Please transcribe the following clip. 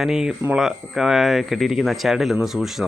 ഞാൻ ഈ മുള കെട്ടിയിരിക്കുന്ന ചരടിലൊന്ന് സൂക്ഷിച്ച്.